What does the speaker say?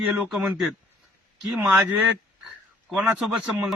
हे लोक म्हणतात की माझे कोणासोबत संबंध.